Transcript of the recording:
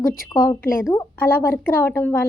గుచ్చుకోవట్లేదు. అలా వర్క్ రావటం వల్ల.